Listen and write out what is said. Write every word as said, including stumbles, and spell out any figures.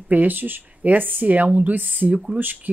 Peixes, esse é um dos ciclos que